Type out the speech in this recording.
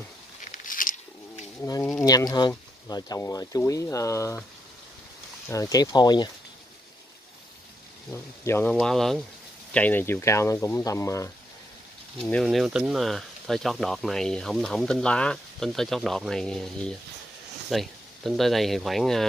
Nó nhanh hơn là trồng chuối cấy phôi nha, do nó quá lớn. Cây này chiều cao nó cũng tầm nếu tính tới chót đọt này, không tính lá, tính tới chót đọt này thì đây, tính tới đây thì khoảng.